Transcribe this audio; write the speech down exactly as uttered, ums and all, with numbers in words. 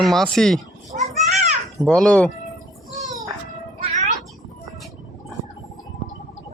মাসি বলো।